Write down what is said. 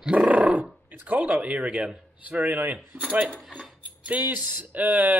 It's cold out here again. It's very annoying. Right, these.